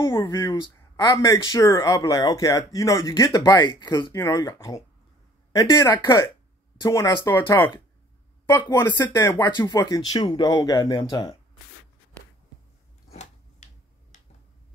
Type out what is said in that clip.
Reviews, I make sure I'll be like, okay, you know, you get the bite because, you know, and then I cut to when I start talking. Fuck want to sit there and watch you fucking chew the whole goddamn time.